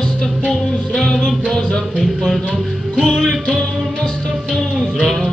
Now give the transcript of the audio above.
Noastrã pun zbravã, ploaza pun pardon, curitor noastrã pun zbravã.